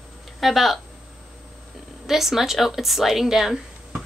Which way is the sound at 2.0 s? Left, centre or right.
Centre.